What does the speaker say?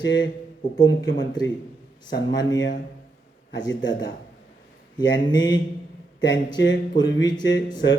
चे उपमुख्यमंत्री सन्माननीय अजितदादा यांनी त्यांचे पूर्वीचे.